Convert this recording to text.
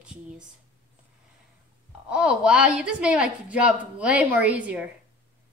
Cheese. Oh wow, you just made my job way more easier.